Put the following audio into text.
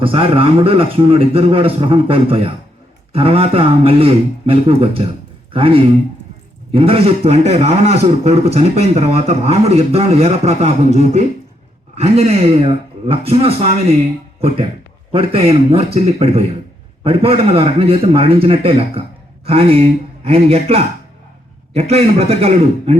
ఒకసారి రాముడు లక్ష్మణుడు ఇద్దరు కూడా స్పృహను కోల్పోయారు. తర్వాత మళ్ళీ మెలకువకు వచ్చారు. కానీ ఇంద్రజిత్తు అంటే రావణాసురుడు కొడుకు చనిపోయిన తర్వాత రాముడు యుద్ధంలో వీరప్రతాపం చూపి ఆంజనేయ లక్ష్మణ స్వామిని కొట్టాడు. కొడితే ఆయన మూర్చిల్లి పడిపోయాడు. పడిపోవడం వల్ల రకంగా చేస్తే మరణించినట్టే లెక్క. కానీ ఆయన ఎట్లా ఆయన బ్రతకగలడు అంటే